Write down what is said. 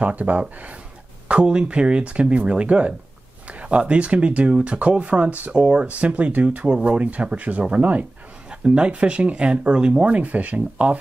Talked about, cooling periods can be really good. These can be due to cold fronts or simply due to eroding temperatures overnight. Night fishing and early morning fishing often